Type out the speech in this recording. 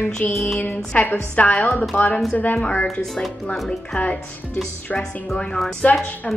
Jeans type of style. The bottoms of them are just like bluntly cut, distressing going on. Such a